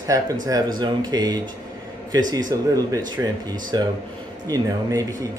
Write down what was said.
Happens to have his own cage because he's a little bit shrimpy, so you know, maybe he